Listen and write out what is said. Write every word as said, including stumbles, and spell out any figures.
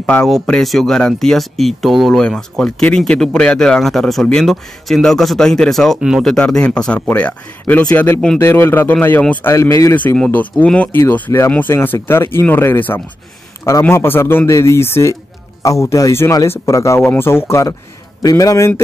Pago, precios, garantías y todo lo demás. Cualquier inquietud por allá te la van a estar resolviendo. Si en dado caso estás interesado, no te tardes en pasar por allá. Velocidad del puntero del ratón la llevamos al medio y le subimos dos, uno y dos. Le damos en aceptar y nos regresamos. Ahora vamos a pasar donde dice ajustes adicionales. Por acá vamos a buscar primeramente.